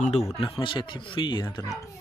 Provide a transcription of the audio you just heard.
ดูดนะ ไม่ใช่ทิฟฟี่นะตัวนี้